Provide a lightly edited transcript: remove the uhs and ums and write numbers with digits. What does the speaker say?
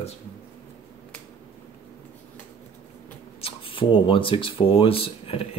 Four 164s.